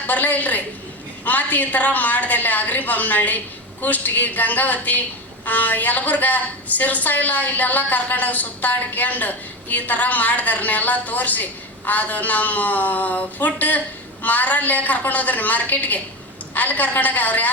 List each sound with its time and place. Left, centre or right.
0.1 s a woman's voice: left